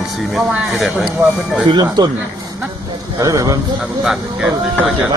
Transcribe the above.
4 เมตรที่แรกเลย คือเริ่มต้น ก็เลยไปเบิ่ง ทางคุณบ้านแก